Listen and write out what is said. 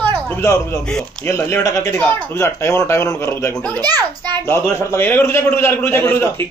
रुक जाओ रुक जाओ रुक जाओ, ये ले बेटा करके दिखा। रुक जा, टाइमर ऑन कर, रुक जा एक मिनट, रुक जाओ। दादू ने शर्त लगाई, रुक जा रुक जा रुक जा रुक जा। ठीक।